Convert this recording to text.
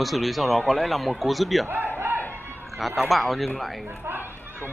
Xử lý sau đó có lẽ là một cú dứt điểm khá táo bạo nhưng lại không.